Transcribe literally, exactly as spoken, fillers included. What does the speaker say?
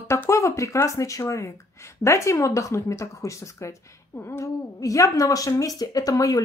Такой вы прекрасный человек. Дайте ему отдохнуть, мне так и хочется сказать. Я бы на вашем месте, это мое.